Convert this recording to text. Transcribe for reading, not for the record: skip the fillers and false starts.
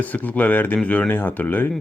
Sıklıkla verdiğimiz örneği hatırlayın.